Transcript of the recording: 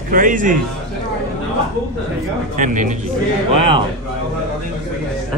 Crazy. And energy. Wow.